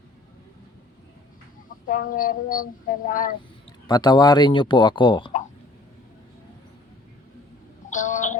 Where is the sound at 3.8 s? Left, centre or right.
Centre.